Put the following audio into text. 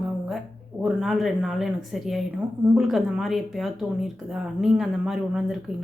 அவங்க ஒரு நாள் 2 நாள் எனக்கு சரியாயிடும். உங்களுக்கு அந்த மாதிரி எப்போயாவது தோணியிருக்குதா? நீங்கள் அந்த மாதிரி உணர்ந்திருக்கீங்களா?